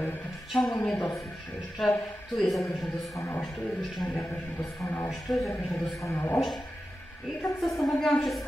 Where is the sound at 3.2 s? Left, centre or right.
Left.